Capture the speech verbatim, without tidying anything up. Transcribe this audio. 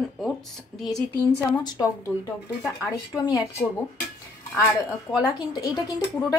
Oats দিয়েছি তিন চামচ টক দই, টক দইটা আরেকটু আমি অ্যাড করব। আর কলা কিন্তু এইটা কিন্তু পুরোটা।